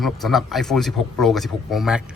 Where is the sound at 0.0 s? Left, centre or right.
Centre.